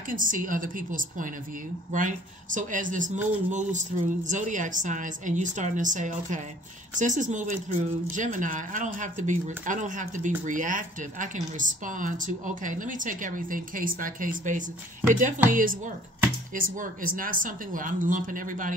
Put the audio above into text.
Can see other people's point of view, right? So as this moon moves through zodiac signs and you starting to say, okay, since it's moving through Gemini, I don't have to be reactive. I can respond to, okay, let me take everything case by case basis. It definitely is work. It's work. It's not something where I'm lumping everybody.